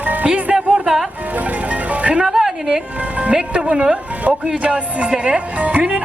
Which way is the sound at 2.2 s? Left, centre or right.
Centre.